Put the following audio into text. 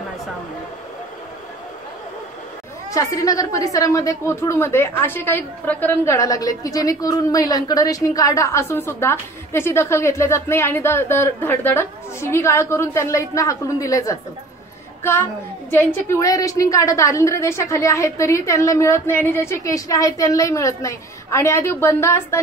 नाही 6 महिने. शास्त्रीनगर परिसरामध्ये कोथरूडमध्ये असे काही प्रकरण घडा लागलेत की जेणेकरून महिलांकडे रेशनिंग कार्ड असून सुद्धा त्याची दखल घेतली जात नाही आणि धडधडक शिवीगाळ करून त्यांना इथनं हाकलून दिलं जातं. का ज्यांचे पिवळे रेशनिंग कार्ड दारिद्र्य रेषेखाली आहेत तरीही त्यांना मिळत नाही आणि ज्याचे केशरी आहेत त्यांनाही मिळत नाही. आणि आधी बंद असताना.